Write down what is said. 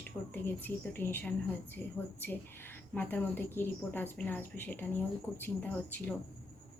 করতে গেছি, তো টেনশান হচ্ছে, মাথার মধ্যে কী রিপোর্ট আসবে না আসবে সেটা নিয়েও খুব চিন্তা হচ্ছিলো।